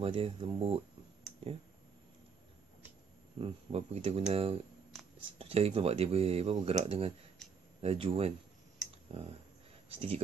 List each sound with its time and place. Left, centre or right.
0.0 s speech: right
3.3 s speech: right
7.4 s a sound: centre
7.8 s speech: right